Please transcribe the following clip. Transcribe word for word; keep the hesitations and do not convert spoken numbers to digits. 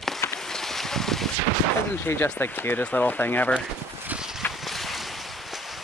Isn't she just the cutest little thing ever?